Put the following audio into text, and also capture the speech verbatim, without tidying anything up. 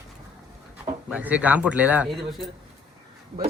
बाकी घाम फुटलेला. बस.